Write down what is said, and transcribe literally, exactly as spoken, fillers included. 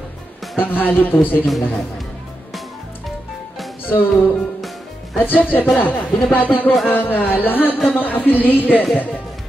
Tanghali po sa inyong lahat. So, at syempre pala, binabati ko ang uh, lahat ng mga affiliated.